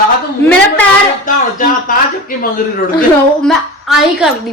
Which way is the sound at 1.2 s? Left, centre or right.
Left.